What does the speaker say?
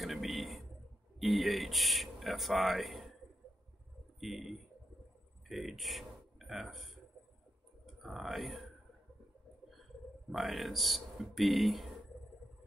Going to be EHFI, EHFI minus B.